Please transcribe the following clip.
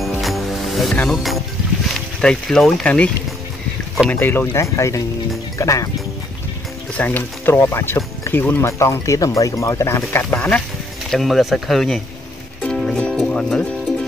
នៅខាងនោះត្រីលូញខាងនេះក៏មានត្រីលូញដែរហើយនឹងក្តាមភាសាខ្ញុំទ្របអាឈឹបខៀវមកតង់ទៀតដើម្បីកុំឲ្យក្តាមវាកាត់បានណាអញ្ចឹងមើលអត់សូវឃើញទេឥឡូវខ្ញុំគោះឲ្យមើល។